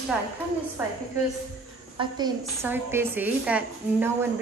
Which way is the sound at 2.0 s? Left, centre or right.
Centre.